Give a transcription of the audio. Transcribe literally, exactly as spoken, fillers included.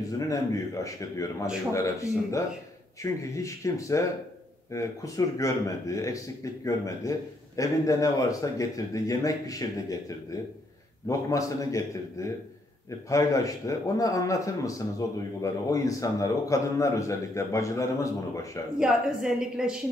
Yeryüzünün en büyük aşkı diyorum Aleviler Çok açısından. büyük. Çünkü hiç kimse e, kusur görmedi, eksiklik görmedi. Evinde ne varsa getirdi, yemek pişirdi getirdi, lokmasını getirdi, e, paylaştı. Ona anlatır mısınız o duyguları, o insanları, o kadınlar özellikle, bacılarımız bunu başardı. Ya özellikle şimdi.